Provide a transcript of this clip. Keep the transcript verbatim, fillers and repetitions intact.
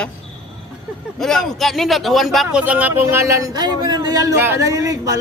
Wala, ka nindot Juan Bacos ang akong ngalan. Ay, mo nang dialog, dialog ba?